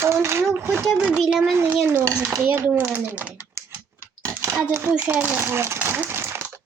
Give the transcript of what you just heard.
О, ну, хоча б біля мене є ножиці, я думала, немає. А це тут ще не була така.